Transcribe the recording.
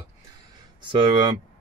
So.